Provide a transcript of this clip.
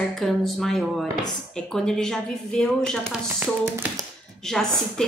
Arcanos maiores. É quando ele já viveu, já passou, já se